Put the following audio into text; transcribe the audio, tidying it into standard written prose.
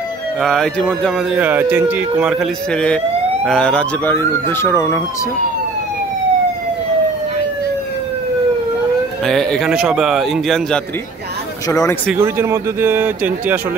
ইতিমধ্যে আমাদের ট্রেনটি কুমারখালী ছেড়ে রাজবাড়ির উদ্দেশ্যে রওনা হচ্ছে। এখানে সব ইন্ডিয়ান যাত্রী। আসলে অনেক সিকিউরিটির মধ্যে দিয়ে ট্রেনটি আসলে।